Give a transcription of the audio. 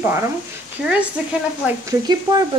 Bottom. Here is the kind of like tricky part, but